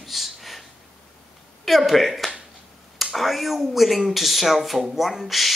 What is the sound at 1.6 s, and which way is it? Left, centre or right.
A man's voice, centre.